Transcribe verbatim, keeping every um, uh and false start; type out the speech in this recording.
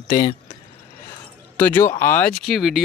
हैं। तो जो आज की वीडियो।